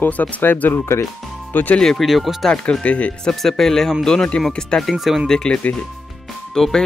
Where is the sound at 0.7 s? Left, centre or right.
Left.